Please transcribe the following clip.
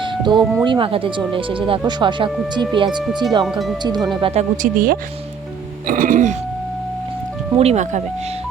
তো মুড়ি মাখাতে চলে এসেছে। দেখো শসা কুচি, পেঁয়াজ কুচি, লঙ্কা কুচি, ধনেপাতা কুচি দিয়ে মুড়ি মাখাবে।